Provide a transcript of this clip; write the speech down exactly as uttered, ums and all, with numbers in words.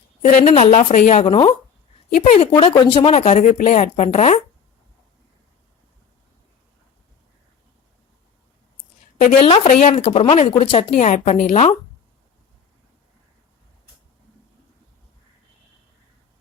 இது ரெண்டும் நல்லா ஃப்ரை ஆகணும். இப்போ இது கூட கொஞ்சமாக நான் கருவேப்பிலை ஆட் பண்ணுறேன். இப்போ இதெல்லாம் ஃப்ரை ஆனதுக்கப்புறமா நான் இது கூட சட்னி ஆட் பண்ணிடலாம்.